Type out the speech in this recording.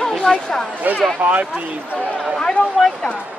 Don't like that. There's a high beam. I don't like that.